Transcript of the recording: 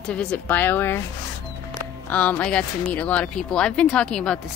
To visit BioWare. I got to meet a lot of people. I've been talking about this.